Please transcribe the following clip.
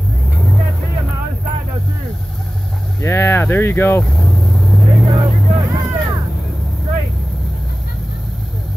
You got tree on the other side though too. Yeah, there you go. There you go. You're good. Right there. Straight.